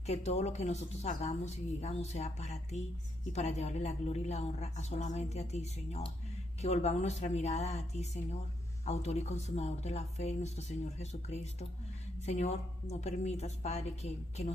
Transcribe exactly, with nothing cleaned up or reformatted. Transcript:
Que todo lo que nosotros hagamos y digamos sea para ti y para llevarle la gloria y la honra a solamente a ti, Señor. Que volvamos nuestra mirada a ti, Señor, autor y consumador de la fe, nuestro Señor Jesucristo. Señor, no permitas, Padre, que, que nos